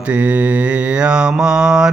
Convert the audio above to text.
আমার।